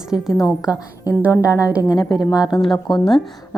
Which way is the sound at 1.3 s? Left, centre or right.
Left.